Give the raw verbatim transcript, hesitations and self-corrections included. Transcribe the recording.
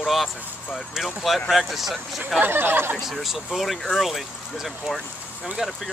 Often, but we don't practice Chicago politics here, so voting early is important. And we got to figure